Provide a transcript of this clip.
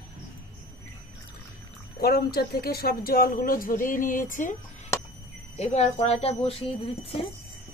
করমচা থেকে সব জলগুলো ঝরিয়ে নিয়েছে। এবার কড়াইটা বসিয়ে দিচ্ছি।